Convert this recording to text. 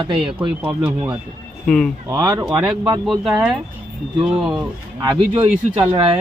है कोई प्रॉब्लम हुआ तो। और एक बात बोलता है, जो अभी जो इशू चल रहा है।